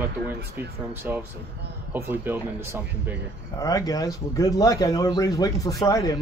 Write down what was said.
Let the wins speak for themselves and hopefully build into something bigger. All right, guys. Well, good luck. I know everybody's waiting for Friday.